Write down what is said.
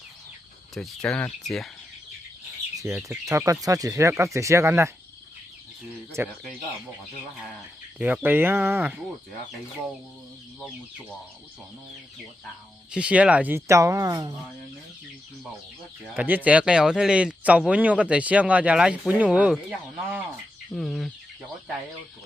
Cov txiv tsawb no txiav, txiav, koj txhob txiav siab, koj txiav siab koj ntag. Txiav qis. Siab siab los tsis cau. Koj cia txiav qis thiaj li txaus puab nyuj, koj txiav siab nko cas lawv tsis pub nyuj.